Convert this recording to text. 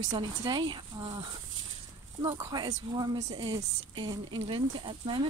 Sunny today. Not quite as warm as it is in England at the moment.